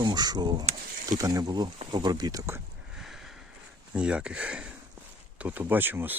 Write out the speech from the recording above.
Тому що тут не було обробіток ніяких. Тут бачимо.